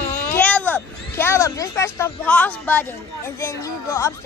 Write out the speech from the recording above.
Caleb, just press the pause button and then you go upstairs.